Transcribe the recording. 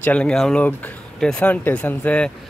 चलेंगे हम लोग स्टेशन, स्टेशन से।